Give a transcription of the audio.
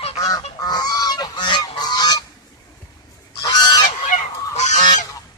(no speech)